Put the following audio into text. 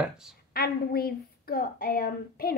And we've got a pin.